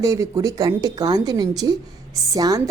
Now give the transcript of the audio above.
కుడి కంటి కాంతి నుంచి శాంత.